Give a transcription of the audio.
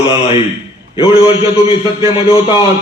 नाही. एवढे वर्ष तुम्ही सत्तेमध्ये होतात.